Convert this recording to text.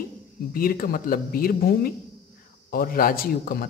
वीर का मतलब वीरभूमि और राजीव का मतलब।